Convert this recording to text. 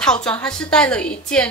套装，它是带了一件。